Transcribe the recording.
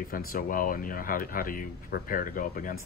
Defense so well, and how do you prepare to go up against